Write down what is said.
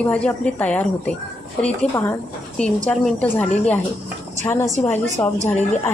भाजी आपली तयार होते. तर इथे पहा, 3-4 मिनटं झालेली आहे. छान अशी भाजी सॉफ्ट झालेली आहे.